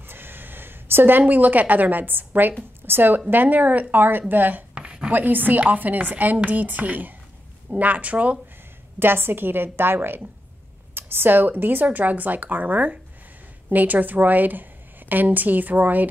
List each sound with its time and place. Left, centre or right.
0.0 s a sound: right
1.2 s a woman's voice: right
4.7 s a sound: right
5.1 s a woman's voice: right
9.0 s a woman's voice: right
11.0 s a woman's voice: right